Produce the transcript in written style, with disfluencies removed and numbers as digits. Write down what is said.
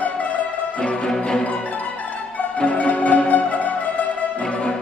(no speech)